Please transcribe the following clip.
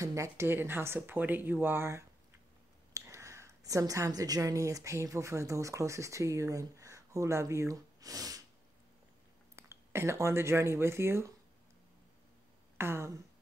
Connected and how supported you are. Sometimes the journey is painful for those closest to you and who love you and on the journey with you.